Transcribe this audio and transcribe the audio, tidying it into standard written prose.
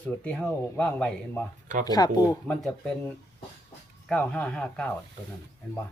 สูตรที่เฮาว่างไว้เห็นบ่ ครับผม ค่ะปู มันจะเป็น 9559 ตัวนั้นเห็นบ่